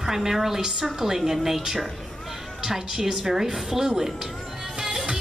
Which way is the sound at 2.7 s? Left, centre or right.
Centre.